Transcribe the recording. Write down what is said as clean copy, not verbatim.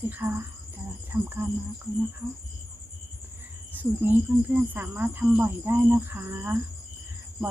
สิคะเดี๋ยวเราทำการมาร์กเลยนะคะ สูตรนี้เพื่อนๆสามารถทำบ่อยได้นะคะ